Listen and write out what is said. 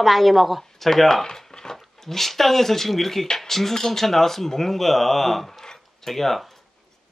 많이 먹어. 자기야, 우리 식당에서 지금 이렇게 진수성찬 나왔으면 먹는 거야. 자기야.